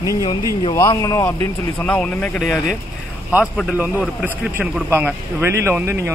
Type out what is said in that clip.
நீங்கள் வந்து இங்கே வாங்கணும் அப்படின்னு சொல்லி சொன்னால் ஒன்றுமே கிடையாது. ஹாஸ்பிட்டலில் வந்து ஒரு ப்ரிஸ்கிரிப்ஷன் கொடுப்பாங்க. வெளியில் வந்து நீங்கள்.